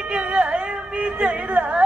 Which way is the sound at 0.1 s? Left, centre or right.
Centre.